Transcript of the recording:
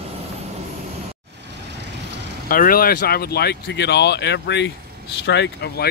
I realized I would like to get every strike of light.